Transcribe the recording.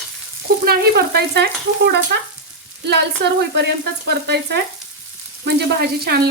खूप नाही परतायचा आहे, थोडासा लालसर होईपर्यंतच परतायचा आहे, म्हणजे भाजी छान.